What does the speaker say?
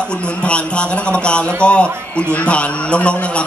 อุดหนุนผ่านทางคณะกรรมการแล้วก็อุดหนุนผ่านน้องๆนางรำ